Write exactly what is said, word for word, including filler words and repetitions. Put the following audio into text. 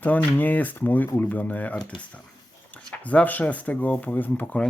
To nie jest mój ulubiony artysta. Zawsze z tego, powiedzmy, pokolenia.